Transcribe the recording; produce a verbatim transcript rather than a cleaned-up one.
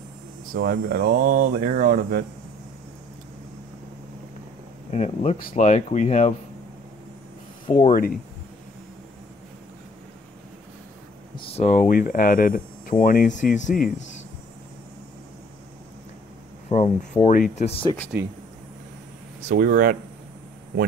So I've got all the air out of it, and it looks like we have forty. So we've added twenty C C's from forty to sixty. So we were at, when